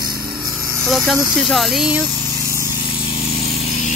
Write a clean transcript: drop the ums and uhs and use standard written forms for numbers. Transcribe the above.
Colocando os tijolinhos.